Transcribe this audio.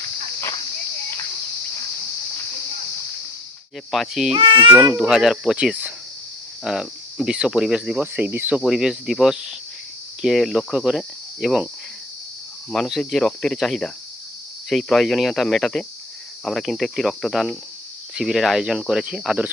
যে 5ই জুন 2025 বিশ্ব পরিবেশ দিবস, সেই বিশ্ব পরিবেশ দিবসকে লক্ষ্য করে এবং মানুষের যে রক্তের চাহিদা, সেই প্রয়োজনীয়তা মেটাতে আমরা কিন্তু একটি রক্তদান শিবিরের আয়োজন করেছি আদর্শ।